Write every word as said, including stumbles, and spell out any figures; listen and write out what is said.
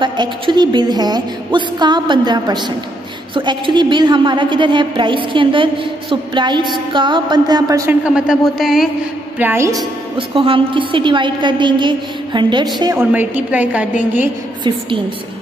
Actually bill है उसका पंद्रह percent. So actually bill हमारा किधर है, प्राइस के अंदर। सो प्राइस का पंद्रह परसेंट का मतलब होता है प्राइस, उसको हम किससे डिवाइड कर देंगे, हंड्रेड से, और मल्टीप्लाई कर देंगे फिफ्टीन से।